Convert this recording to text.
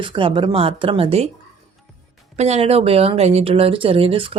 Scrubber മാത്രം മതി. അപ്പോൾ ഞാനിവിടെ ഉപയോഗം കഴിഞ്ഞിട്ടുള്ള ഒരു ചെറിയൊരു.